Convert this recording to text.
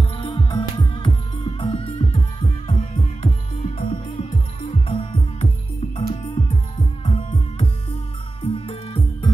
(no speech)